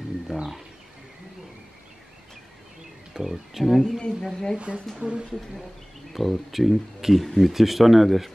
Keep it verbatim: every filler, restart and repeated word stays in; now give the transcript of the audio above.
Да. Палачинки. Ради не издържай, те си поръчат. Палачинки. Ми ти що не ядеш?